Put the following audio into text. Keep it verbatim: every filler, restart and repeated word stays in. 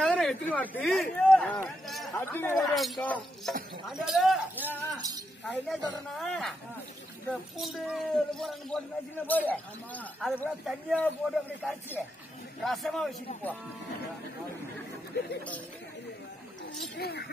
எத்தனை வார்த்தை? நான் என்ன சொல்றேன்னா, இந்த பூண்டு போட்டு போட்டு போரு, அது கூட தண்ணியா போட்டு அப்படி கரைச்சி ரசமா வச்சுட்டு போ.